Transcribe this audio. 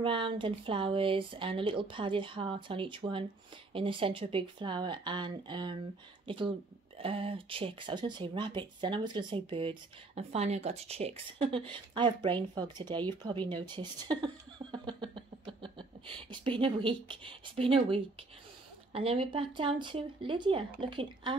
Round and flowers and a little padded heart on each one in the centre, a big flower and little chicks. I was going to say rabbits, then I was going to say birds, and finally I got to chicks. I have brain fog today, you've probably noticed. It's been a week. It's been a week. And then we're back down to Lydia looking.